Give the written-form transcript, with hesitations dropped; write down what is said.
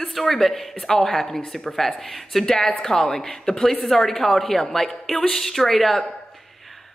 The story, but it's all happening super fast. So Dad's calling. The police has already called him. Like, it was straight up.